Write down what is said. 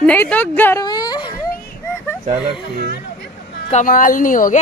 नहीं तो घर में। चलो ठीक। कमाल नहीं हो गया।